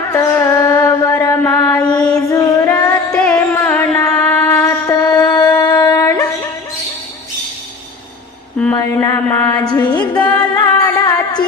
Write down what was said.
वरमाई झुरते मनात. मैना माझी गलाडाची.